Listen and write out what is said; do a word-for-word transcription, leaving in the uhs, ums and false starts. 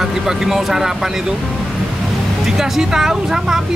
Pagi-pagi mau sarapan itu dikasih tahu sama.